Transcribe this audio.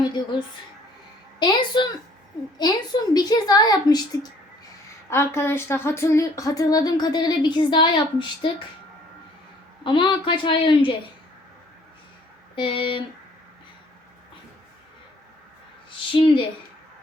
Ediyoruz. En son bir kez daha yapmıştık. Arkadaşlar, hatırladığım kadarıyla bir kez daha yapmıştık. Ama kaç ay önce. Şimdi.